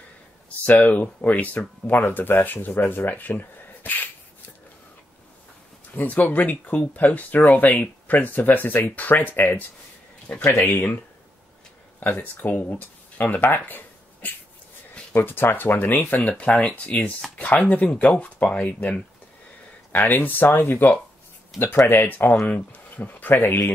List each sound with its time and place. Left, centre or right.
0.7 s speech: left
5.9 s speech: left
12.0 s speech: left
16.2 s speech: centre; by 23.7 s left